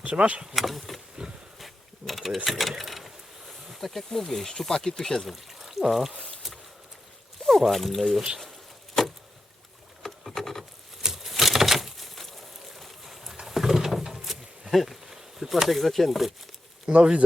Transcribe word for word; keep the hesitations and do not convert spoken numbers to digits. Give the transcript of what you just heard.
Trzymasz? No to jest twój. Tak jak mówię, szczupaki tu siedzą. No. No ładny już. Ty patrz, jak zacięty. No widzę.